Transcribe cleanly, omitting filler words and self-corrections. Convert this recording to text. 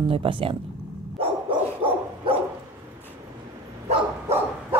Y paseando.